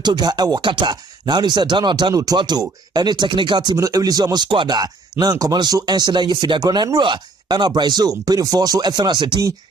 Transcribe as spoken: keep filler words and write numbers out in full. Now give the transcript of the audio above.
To dwa ɛwɔ Qatar na wone sɛ Dano Dano Toato ɛne technical team no ɛwili sɛ ɔmo squad a na nkɔmmɔ no so ɛnhyɛ da nyɛ fidagorɔ. Na nnura ɛna Brazil mpanimfoɔ so ɛtena ase din.